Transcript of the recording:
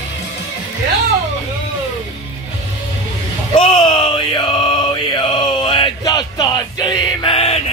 Oh, yo, yo, it's just a demon.